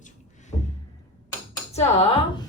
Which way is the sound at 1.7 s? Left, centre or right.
Centre.